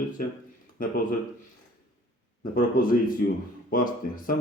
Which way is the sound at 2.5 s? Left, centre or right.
Left.